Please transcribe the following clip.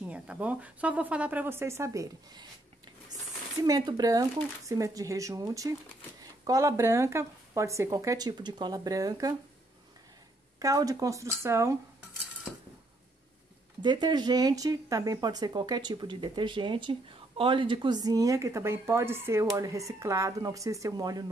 Tá bom? Só vou falar pra vocês saberem. Cimento branco, cimento de rejunte, cola branca, pode ser qualquer tipo de cola branca, cal de construção, detergente, também pode ser qualquer tipo de detergente, óleo de cozinha, que também pode ser o óleo reciclado, não precisa ser um óleo